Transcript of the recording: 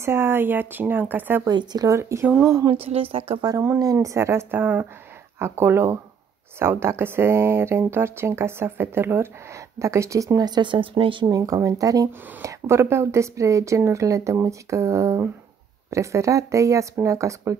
Ia cina în casa băieților. Eu nu am înțeles dacă va rămâne în seara asta acolo sau dacă se reîntoarce în casa fetelor. Dacă știți dumneavoastră, să-mi spuneți și mie în comentarii. Vorbeau despre genurile de muzică preferate. Ea spunea că ascultă